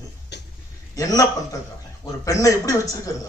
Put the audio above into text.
என்ன பண்றது? ஒரு பெண்ணை எப்படி வச்சிருக்கிறது?